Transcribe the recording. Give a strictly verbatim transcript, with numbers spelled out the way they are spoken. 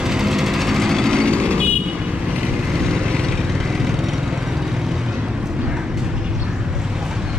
(no speech)